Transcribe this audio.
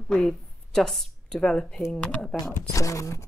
We're just developing about